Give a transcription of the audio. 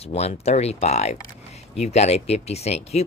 $1.35. You've got a 50-cent coupon.